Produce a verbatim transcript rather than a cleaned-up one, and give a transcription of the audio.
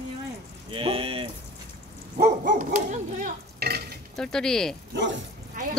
예. 똘똘이.